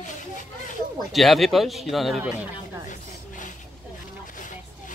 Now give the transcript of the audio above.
Do you have hippos? You don't have hippos?